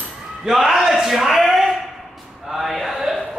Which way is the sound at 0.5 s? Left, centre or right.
Centre.